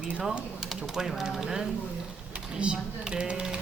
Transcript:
여기서 조건이 뭐냐면은 20대.